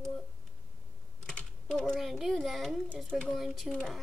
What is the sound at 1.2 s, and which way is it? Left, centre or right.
Typing, centre.